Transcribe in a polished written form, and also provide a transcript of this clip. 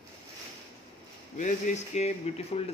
Viewers, इसके beautiful.